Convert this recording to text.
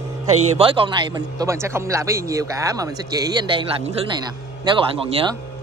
Thì với con này tụi mình sẽ không làm cái gì nhiều cả, mà mình sẽ chỉ anh Đen làm những thứ này nè, nếu các bạn còn nhớ.